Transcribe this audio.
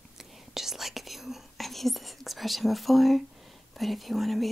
Just like if you, I've used this expression before, but if you want to be